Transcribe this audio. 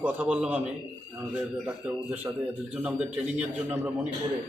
কথা বললাম আমি আমাদের ডাক্তারবাবুদের সাথে, এদের জন্য আমাদের ট্রেনিংয়ের জন্য আমরা মণিপুরে।